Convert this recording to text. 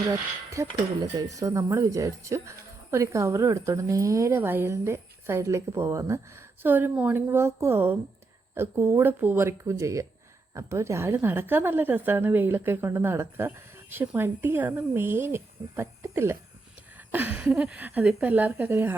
ഒരൊറ്റ പൂവില്ല guys. So നമ്മൾ വിചാരിച്ചു ഒരു കവറും എടുത്തോണ്ട് നേരെ വയലിന്റെ സൈഡിലേക്ക് പോവാന്ന്. സോ ഒരു മോർണിംഗ് വാക്കും ആവും, കൂടെ പൂ പറിക്കുകയും ചെയ്യാം. അപ്പോൾ രാവിലെ നടക്കാൻ നല്ല രസമാണ്, വെയിലൊക്കെ കൊണ്ട് നടക്കുക. പക്ഷെ മടിയാണ് മെയിൻ, പറ്റത്തില്ല. അതിപ്പോൾ എല്ലാവർക്കും അങ്ങനെ.